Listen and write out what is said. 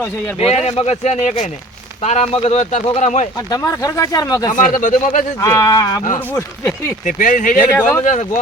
છે યાર. બે ને મગજ છે ને એકેય ને. તારા મગજ હોય, તારા છોકરા હોય. પણ તમારે ખરખા ચાર મગજ છે. અમારે તો બધું મગજ જ છે. આ બૂટ બૂટ પહેરી. તે પહેરી થઈ જાય ને ગોમ.